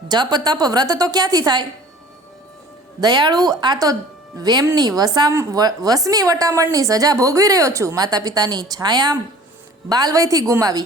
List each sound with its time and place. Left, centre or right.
0.1 s a woman's voice: centre
3.0 s a woman's voice: centre